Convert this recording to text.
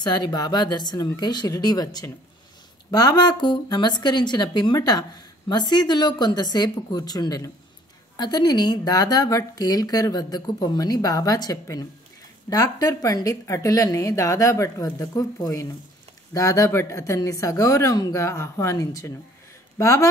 ఒకసారి బాబా దర్శనంకై షిరిడీ వచ్చెను. బాబాకు నమస్కరించిన పిమ్మట మసీదులో కొంతసేపు కూర్చుండెను. అతనిని దాదాభట్ కేల్కర్ వద్దకు పొమ్మని బాబా చెప్పెను. డాక్టర్ పండిత్ అటులనే దాదాభట్ వద్దకు పోయెను. దాదాభట్ అతన్ని సగౌరవంగా ఆహ్వానించెను. బాబా.